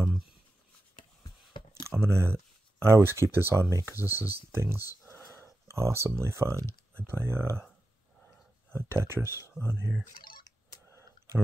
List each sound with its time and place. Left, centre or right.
1.7 s speech: right
8.7 s speech: right
10.9 s clicking: right